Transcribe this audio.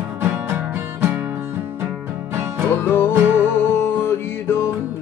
Oh Lord, you don't.